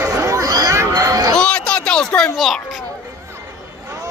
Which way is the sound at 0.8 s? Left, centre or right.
Right.